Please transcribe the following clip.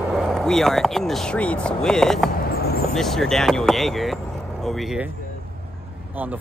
We are in the streets with Mr. Daniel Yeager over here on the